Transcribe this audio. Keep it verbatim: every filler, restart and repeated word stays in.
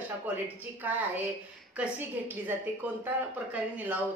कशा क्वालिटीची काय आहे, कशी घेतली जाते, कोणत्या प्रकारे निलाव.